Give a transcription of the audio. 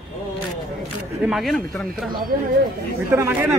हे मागे ना मित्र, मित्र, मित्र मागे ना.